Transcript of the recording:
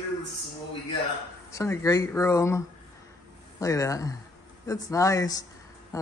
This is what we got. It's in a great room. Look at that. It's nice.